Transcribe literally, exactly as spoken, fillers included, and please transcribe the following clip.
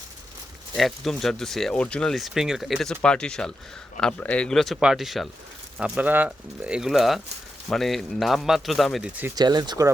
একদম জারদুসি অরিজিনাল স্প্রিংয়ের। এটা হচ্ছে পার্টি শাল, এগুলো হচ্ছে পার্টি শাল। আপনারা এগুলা মানে নামমাত্র দামে দিচ্ছি, চ্যালেঞ্জ করা।